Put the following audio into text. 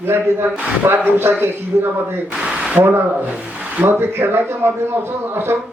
या ठिकाणी 5 दिवसाच्या शिबिरामध्ये होणार आहे. मग ते खेळाच्या माध्यमातून असो.